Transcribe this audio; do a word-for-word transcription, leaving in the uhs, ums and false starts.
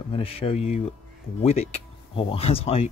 I'm going to show you Wivic, or as I